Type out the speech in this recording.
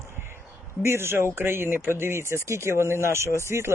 Біржа України, подивіться, скільки вони нашого світла.